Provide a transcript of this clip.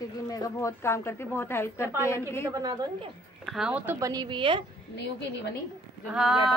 क्योंकि मेघा बहुत काम करती है, बहुत हेल्प करती है इनकी। तो बना दो इनके। हाँ वो तो बनी हुई है, न्यू की नहीं बनी। हाँ।